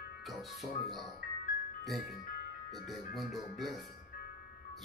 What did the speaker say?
Because some of y'all thinking that that window of blessing is